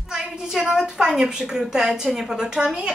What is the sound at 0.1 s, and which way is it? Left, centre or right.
A woman's voice, centre.